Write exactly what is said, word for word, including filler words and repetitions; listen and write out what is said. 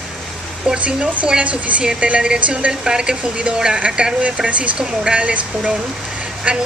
Por si no fuera suficiente, la dirección del Parque Fundidora, a cargo de Francisco Morales Purón, anunció